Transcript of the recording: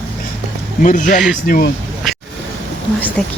Мы ржали с него. Ось такі.